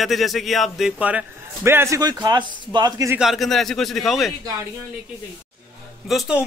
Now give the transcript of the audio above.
जैसे कि आप देख पा रहे हैं। भैया ऐसी कोई खास बात किसी कार के अंदर ऐसी कोई दिखाओगे? गाड़ियां लेके गई। दोस्तों।